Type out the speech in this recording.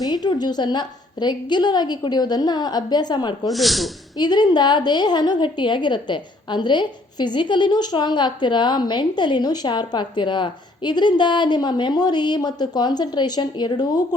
Beetroot ಜ್ಯೂಸನ್ನು regular ಆಗಿ ಕುಡಿಯೋದನ್ನು ಅಭ್ಯಾಸ ಮಾಡ್ಕೊಳ್ಬೇಕು. ಇದರಿಂದ ದೇಹನೂ ಗಟ್ಟಿಯಾಗಿರುತ್ತೆ. ಅಂದರೆ ಫಿಸಿಕಲಿನೂ ಸ್ಟ್ರಾಂಗ್ ಆಗ್ತೀರಾ, ಮೆಂಟಲಿನೂ ಶಾರ್ಪ್ ಆಗ್ತೀರಾ. ಇದರಿಂದ ನಿಮ್ಮ ಮೆಮೊರಿ ಮತ್ತು ಕಾನ್ಸಂಟ್ರೇಷನ್ ಎರಡೂ.